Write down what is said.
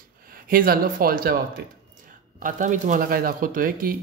हे झालं फॉलच्या बाबतीत. आता मी तुम्हाला काय दाखवतो आहे की.